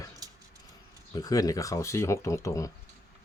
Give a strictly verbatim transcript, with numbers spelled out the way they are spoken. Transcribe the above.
เมื่อคืนนี่ก็เข้าสี่หกตรงๆ